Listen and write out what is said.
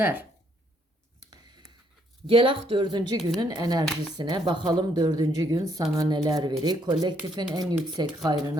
Gelak dördüncü günün enerjisine bakalım, dördüncü gün sana neler verir. Kolektifin en yüksek hayrına.